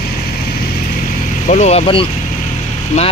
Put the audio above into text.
บ่รู้ว่าเพิ่นมา